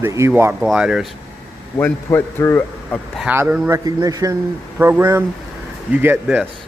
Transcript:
The Ewatt gliders, when put through a pattern recognition program, you get this.